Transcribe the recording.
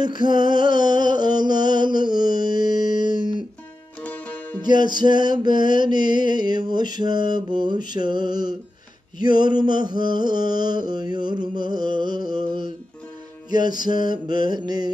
Kalalı. Gelse beni boşa boşa yorma ha yorma. Gelse beni.